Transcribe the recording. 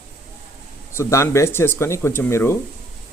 So దాన్ని base చేసుకొని కొంచెం మీరు.